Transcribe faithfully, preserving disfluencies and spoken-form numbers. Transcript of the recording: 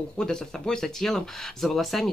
Ухода за собой, за телом, за волосами.